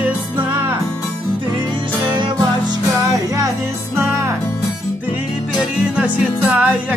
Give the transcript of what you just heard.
Весна, ты жвачка, я весна, ты переносица, я.